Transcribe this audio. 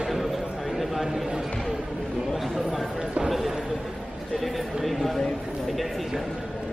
హైదరాబాద్ యూనివర్సిటీలో కాన్ఫరెన్స్ కూడా జరుగుతుంది. Stellate is going on second season.